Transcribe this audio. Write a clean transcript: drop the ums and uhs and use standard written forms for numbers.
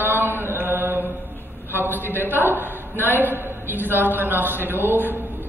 Հագուստի դետալ, նաև իր զարդանախշերով։